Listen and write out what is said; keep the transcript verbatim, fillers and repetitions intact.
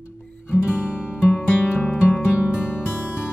(no speech)